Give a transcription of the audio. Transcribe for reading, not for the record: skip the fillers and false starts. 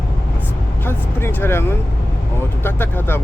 판스프링 차량은 좀 딱딱하다고.